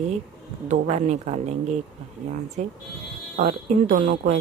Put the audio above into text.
एक दो बार निकालेंगे, एक बार यहाँ से, और इन दोनों को।